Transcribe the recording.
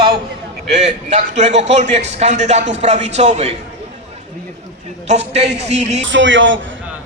Na któregokolwiek z kandydatów prawicowych, to w tej chwili psują.